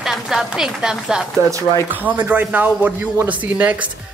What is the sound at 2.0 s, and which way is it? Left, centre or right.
Speech, right.